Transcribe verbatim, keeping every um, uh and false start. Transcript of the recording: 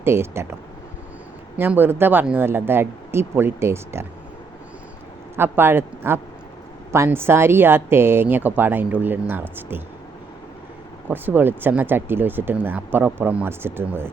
ടേസ്റ്റാട്ടോ. ഞാൻ വെറുതെ പറഞ്ഞതല്ല, അത് അടിപൊളി ടേസ്റ്റാണ്. ആ പഴ ആ പഞ്ചസാരി ആ തേങ്ങയൊക്കെ പാടെ അതിന്റെ ഉള്ളിൽ നിറച്ചിട്ടേ കുറച്ച് വെളിച്ചെണ്ണ ചട്ടിയിൽ വെച്ചിട്ട് അപ്പുറം ഇപ്പുറം മറിച്ചിട്ട്.